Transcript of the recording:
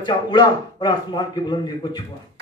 बच्चा उड़ा और आसमान की बुलंदी को छुआ।